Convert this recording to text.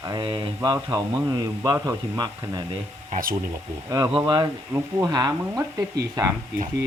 ไอ้บ่าวเฒ่ามึงนี่บ่าวเฒ่าสิมักขนาดเด้ 50นี่บ่ปู เออเพราะว่าหลวงปู่หามึงมัดแต่ตี 3ตี 4